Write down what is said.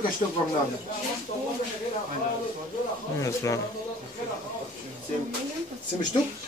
Штук вам надо? Не знаю. 7 штук?